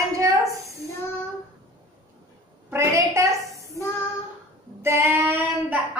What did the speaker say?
Scavengers? No. Predators? No. Then the